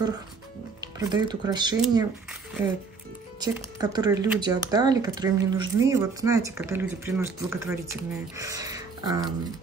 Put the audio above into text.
Продают украшения, те, которые люди отдали, которые им не нужны. Вот знаете, когда люди приносят благотворительные